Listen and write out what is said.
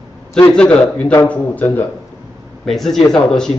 所以这个云端服务真的每次介绍都心。